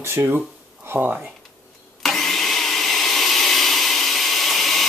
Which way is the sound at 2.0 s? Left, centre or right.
Centre.